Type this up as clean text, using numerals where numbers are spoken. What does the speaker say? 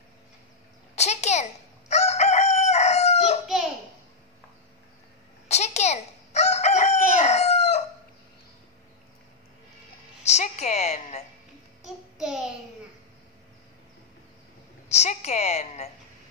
Chicken. Chicken. Chicken. Chicken. Chicken. Chicken. Chicken.